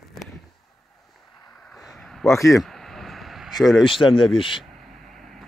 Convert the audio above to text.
Bakayım. Şöyle üstten de bir.